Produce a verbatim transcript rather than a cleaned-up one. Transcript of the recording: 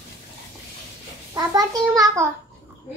Papa, tingnan mo ako.